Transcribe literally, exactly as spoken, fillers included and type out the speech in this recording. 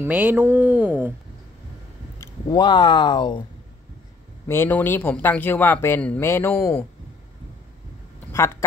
เมนู ว้าว เมนูนี้ผมตั้งชื่อว่าเป็นเมนู ผัด